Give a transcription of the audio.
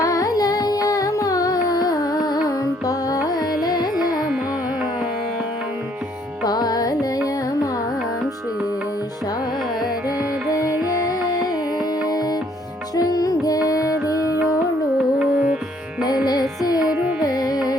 ಪಾಲಯ ಮಾಂ ಪಾಲಯ ಮಾಂ ಪಾಲಯ ಮಾಂ ಶ್ರೀ ಶಾರದೆಯೇ. ಶೃಂಗೇರಿಯೋಳು ನೆಲೆಸಿರುವೆ.